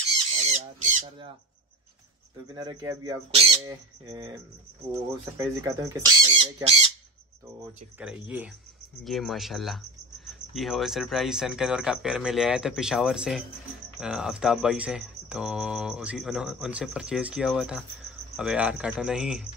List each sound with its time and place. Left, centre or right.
0.4 s speech: centre
2.5 s speech: centre
5.4 s speech: centre
7.6 s speech: centre